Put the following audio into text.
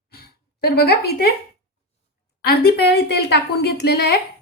तर बघा, मी इथे अर्धी पेळी तेल टाकून घेतलेलं आहे.